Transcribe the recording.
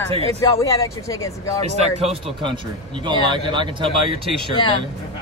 If you all, we have extra tickets. If you all are bored. It's that coastal country. You going to like it. I can tell by your t-shirt, baby.